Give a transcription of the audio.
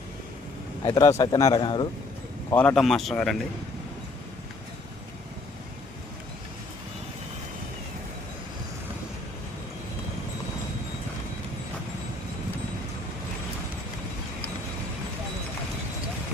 హైదరాబాద్ సత్యనారాయణ గారు, కోలాటం మాస్టర్ గారు అండి.